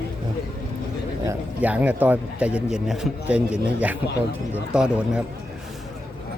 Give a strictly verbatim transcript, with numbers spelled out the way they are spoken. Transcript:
เอ่อยางเนี่ยต่อใจเย็นๆนะใจเย็นๆนะยางต่อใจเย็นต่อโดนนะครับ